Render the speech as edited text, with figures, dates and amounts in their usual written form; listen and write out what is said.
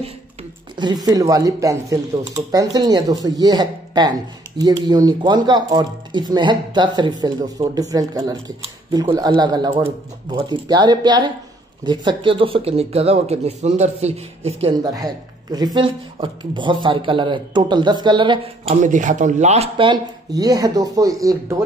Refill वाली pencil दोस्तों, pencil नहीं है दोस्तों, ये है पेन, ये भी यूनिकॉर्न का, और इसमें है 10 रिफिल दोस्तों, डिफरेंट कलर के, बिल्कुल अलग अलग और बहुत ही प्यारे प्यारे। देख सकते हो दोस्तों कितनी गजब और कितनी सुंदर सी इसके अंदर है रिफिल, और बहुत सारे कलर है, टोटल 10 कलर है। अब मैं दिखाता हूँ लास्ट पेन, ये है दोस्तों एक डोर।